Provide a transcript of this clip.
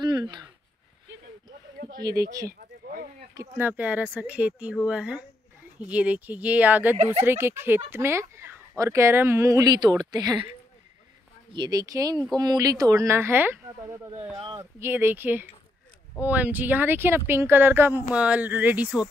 ये देखिए कितना प्यारा सा खेती हुआ है। ये देखिए, ये आ गए दूसरे के खेत में और कह रहे हैं मूली तोड़ते हैं। ये देखिए इनको मूली तोड़ना है। ये देखिए OMG, यहाँ देखिए ना पिंक कलर का रेडिश।